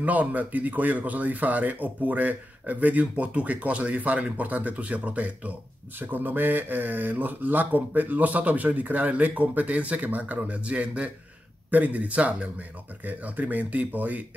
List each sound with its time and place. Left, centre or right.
0.0 s a man's voice: right